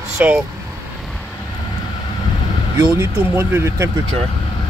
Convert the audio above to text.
So you'll need to monitor the temperature.